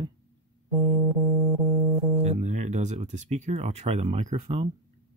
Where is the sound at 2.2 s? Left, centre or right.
Right.